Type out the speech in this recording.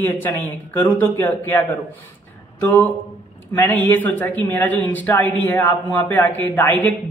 अच्छा नहीं है, करूँ तो क्या क्या करूँ। तो मैंने ये सोचा कि मेरा जो इंस्टा आईडी है, आप वहाँ पे आके डायरेक्ट।